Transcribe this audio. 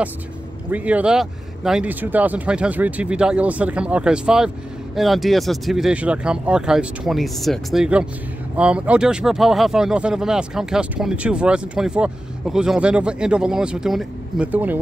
Re-air that. 90s, 2000, 2010s, TV.yellowset.com, Archives 5, and on DSSTVstation.com, Archives 26. There you go. Oh, Derek Shapiro Power Half Hour, North Andover, Mass, Comcast 22, Verizon 24, includes North Andover, Andover, Lawrence, Methuen,